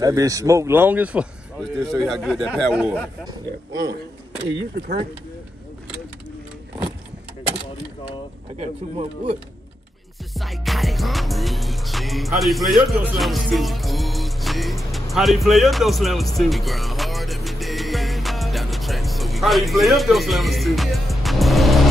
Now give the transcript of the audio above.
That bitch smoked long as fuck. Let's just show you how good that power was. Yeah, you can crank. I got two more wood. How do you play your Dos Lemons too? How do you play your Dos Lemons too? How do you play your Dos Lemons too?